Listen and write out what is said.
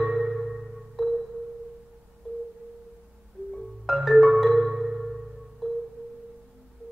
(no speech)